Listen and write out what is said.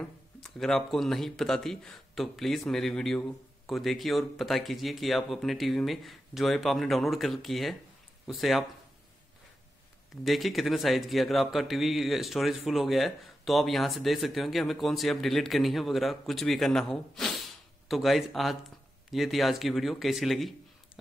अगर आपको नहीं पता थी तो प्लीज़ मेरी वीडियो को देखिए और पता कीजिए कि आप अपने टीवी में जो ऐप आपने डाउनलोड कर की है उससे आप देखिए कितने साइज़ की है। अगर आपका TV storage full हो गया है तो आप यहाँ से देख सकते हो कि हमें कौन सी ऐप डिलीट करनी है वगैरह कुछ भी करना हो। तो गाइज आज ये थी आज की वीडियो, कैसी लगी?